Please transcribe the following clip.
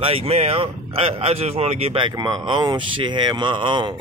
Like, man, I just want to get back in my own shit, have my own.